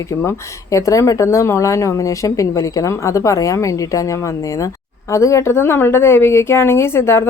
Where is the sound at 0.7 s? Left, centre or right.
Left.